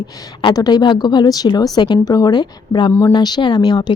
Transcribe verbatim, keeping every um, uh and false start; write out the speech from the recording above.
এতটাই ভাগ্য ভালো ছিল, সেকেন্ড প্রহরে ব্রাহ্মণ আসে আর আমি অপেক্ষা।